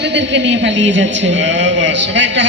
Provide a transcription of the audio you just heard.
ছেলেদেরকে নিয়ে পালিয়ে যাচ্ছে। বাবা, সবাই একটা।